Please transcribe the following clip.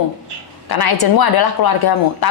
Karena agentmu adalah keluargamu.